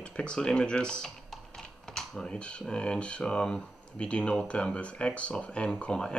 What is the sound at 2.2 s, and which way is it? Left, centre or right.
Speech, centre.